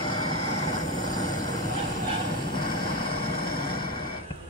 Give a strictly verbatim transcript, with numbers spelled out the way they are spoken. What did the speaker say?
(no speech)